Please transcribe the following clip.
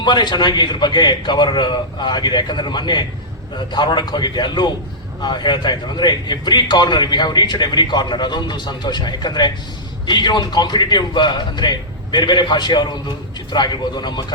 ತುಂಬಾನೇ ಚೆನ್ನಾಗಿ ಇದ್ರ ಬಗ್ಗೆ ಕವರ್ ಆಗಿದೆ. ಯಾಕಂದ್ರೆ ಮೊನ್ನೆ ಧಾರವಾಡಕ್ಕೆ ಹೋಗಿದ್ದೆ, ಅಲ್ಲೂ ಹೇಳ್ತಾ ಇದ್ರು. ಅಂದ್ರೆ every corner, we have reached every corner. ಅದೊಂದು ಸಂತೋಷ. ಯಾಕಂದ್ರೆ ಈಗಿನ ಒಂದು ಕಾಂಪಿಟೇಟಿವ್, ಅಂದ್ರೆ ಬೇರೆ ಬೇರೆ ಭಾಷೆಯವರ ಒಂದು ಚಿತ್ರ ಆಗಿರ್ಬೋದು, ನಮ್ಮ.